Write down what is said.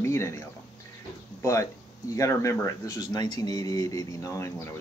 Meet any of them. But you got to remember, this was 1988, 89 when I was